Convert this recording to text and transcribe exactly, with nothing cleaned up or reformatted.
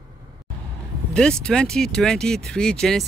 This twenty twenty-three Genesis